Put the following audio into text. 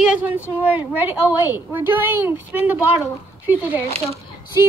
You guys when we're ready. Oh wait, we're doing spin the bottle, truth or dare. So see.